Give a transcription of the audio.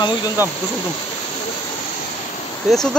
আমি দুজন যাম, গোসল দিম।